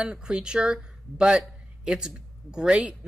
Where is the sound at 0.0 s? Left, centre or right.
Centre.